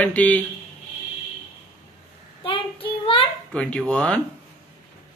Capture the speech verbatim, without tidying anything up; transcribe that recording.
Twenty. Twenty-one. Twenty-one.